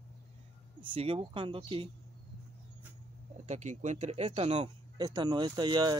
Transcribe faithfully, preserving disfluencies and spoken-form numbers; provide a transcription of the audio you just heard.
Sigue buscando aquí hasta que encuentre. Esta no, esta no, esta ya.